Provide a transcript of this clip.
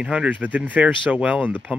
1800s, but didn't fare so well in the